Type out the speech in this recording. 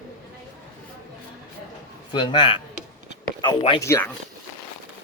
เฟืองหน้า เอาไว้ทีหลัง